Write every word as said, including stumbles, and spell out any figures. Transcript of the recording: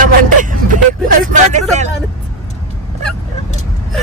అంటే బ్రేక్ఫాస్ట్ మానేసేయాలి.